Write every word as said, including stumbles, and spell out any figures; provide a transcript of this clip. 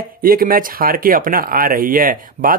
एक मैच हार के अपना आ रही है। बात।